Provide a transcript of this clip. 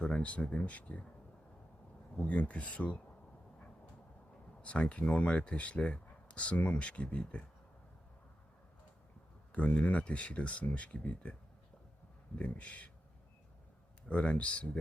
Öğrencisine demiş ki, bugünkü su sanki normal ateşle ısınmamış gibiydi. Gönlünün ateşiyle ısınmış gibiydi demiş. Öğrencisi de